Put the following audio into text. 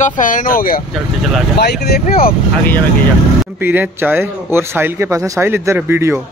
का फैन हो गया। चल चल चल आगे। बाइक देख रहे हो आप? आगे चल, आगे चल। हम पी रहे हैं चाय और साहिल के पास है। साहिल इधर है वीडियो।